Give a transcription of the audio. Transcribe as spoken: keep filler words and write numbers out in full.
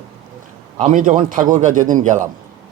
আমি যখন ঠাকুরগাঁ যেদিন গেলাম।